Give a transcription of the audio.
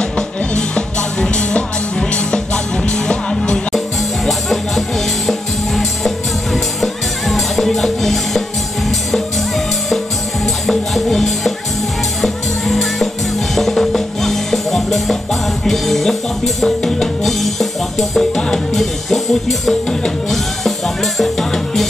ឡាយមួយឡាយមួយឡាយមួយឡាយមួយឡាយមួយឡាយមួយឡាយមួយឡាយមួយឡាយមួយឡាយមួយរំលឹកបានទៀតលឹកក៏ទៀតឡាយមួយឡាយមួយរំជុំមួយបានទៀតជុំមួយទៀតឡាយមួយឡាយមួយរំលឹកបានទៀត។